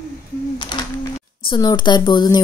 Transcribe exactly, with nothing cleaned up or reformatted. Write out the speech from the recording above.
So ನೋಡ್ತಾ ಇರ್ಬೋದು ನೀವು.